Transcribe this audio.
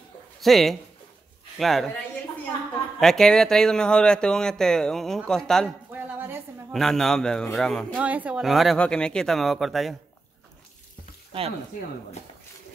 Sí, claro. Es que había traído mejor un costal. Voy a lavar ese mejor. No, no, broma. No, ese voy a lavar. Mejor enfóqueme aquí, me voy a cortar yo. Vámonos, sígame, bueno.